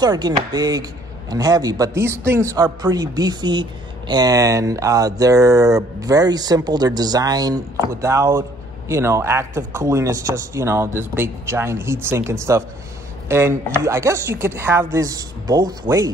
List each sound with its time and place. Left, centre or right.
0.0 s speech: centre